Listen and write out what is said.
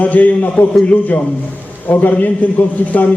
Nadzieję na pokój ludziom ogarniętym konfliktami.